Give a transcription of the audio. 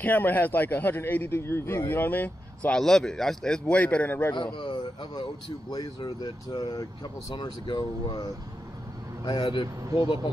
Camera has like a 180-degree view, you know what I mean? So I love it. It's way better than a regular one. I have a 02 Blazer that a couple summers ago I had it pulled up on